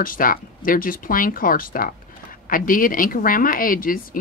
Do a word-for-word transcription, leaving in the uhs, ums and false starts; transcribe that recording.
Cardstock. They're just plain cardstock. I did ink around my edges.